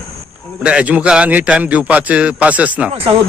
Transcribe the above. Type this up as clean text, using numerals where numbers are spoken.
म्हणजे हेजे मुखार आनी टायम दिवपाचे पासच ना. सांगू.